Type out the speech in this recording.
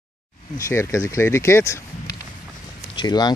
És érkezik Lady Kate. Csillánk.